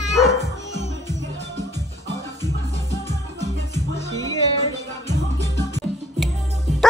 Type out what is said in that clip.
Cheers.